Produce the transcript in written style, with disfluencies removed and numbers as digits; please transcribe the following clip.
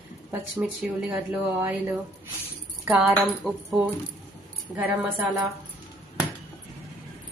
పచ్చిమిర్చి, ఉల్లిగడ్డలు, ఆయిల్, కారం, ఉప్పు, గరం మసాలా.